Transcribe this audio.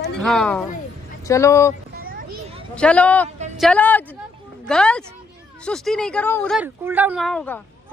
हाँ चलो चलो चलो गर्ल्स, सुस्ती नहीं करो, उधर कूल डाउन वहाँ होगा।